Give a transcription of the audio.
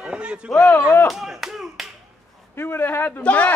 Only a 2 count. Whoa, whoa. He would have had the match.